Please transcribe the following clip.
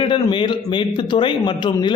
பேரிடர் மீட்புத்துறை மற்றும் நில.